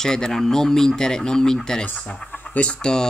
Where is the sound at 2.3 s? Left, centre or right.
Left.